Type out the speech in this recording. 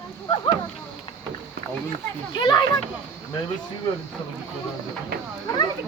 Alır. Meyve suyu verdim sana gitmeden önce.